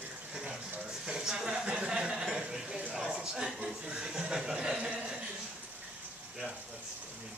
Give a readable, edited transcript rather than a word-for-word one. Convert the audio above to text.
I'm sorry. I can still move. Yeah, that's, I mean.